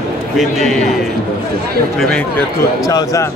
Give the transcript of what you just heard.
Quindi complimenti a tutti. Ciao Gian.